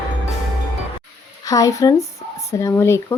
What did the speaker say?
Hi friends, അസ്സലാമു അലൈക്കും.